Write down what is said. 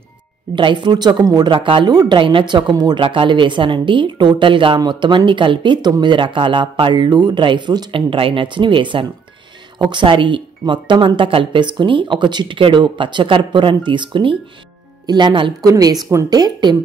Dry fruits ఒక 3 రకాలు, dry nuts ఒక 3 రకాలు వేసానండి. టోటల్గా మొత్తం అన్ని కలిపి 9 రకాల పళ్ళు, dry fruits and dry నట్స్ని వేశాను. ఒకసారి మొత్తం అంతా కలిపేసుకుని ఒక చిటికెడు పచ్చకర్పూరాన్ని తీసుకుని ఇలా నలుపుకుని వేసుకుంటే.